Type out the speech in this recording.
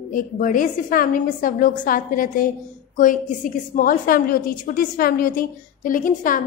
एक बड़े सी फैमिली में सब लोग साथ में रहते हैं, कोई किसी की स्मॉल फैमिली होती है, छोटी सी फैमिली होती है, तो लेकिन फैमिली।